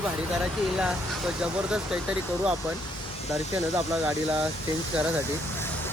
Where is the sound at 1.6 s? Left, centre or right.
Centre.